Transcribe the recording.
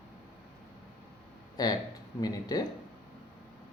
1 মিনিটে।